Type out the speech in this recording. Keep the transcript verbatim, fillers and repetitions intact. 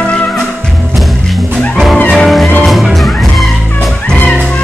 (no speech)